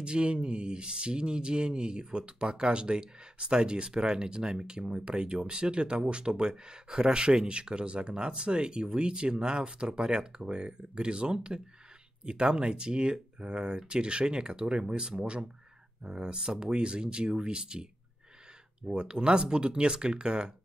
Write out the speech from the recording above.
День, и синий день, и вот по каждой стадии спиральной динамики мы пройдемся для того, чтобы хорошенечко разогнаться и выйти на второпорядковые горизонты, и там найти те решения, которые мы сможем с собой из Индии увезти. Вот. У нас будут несколько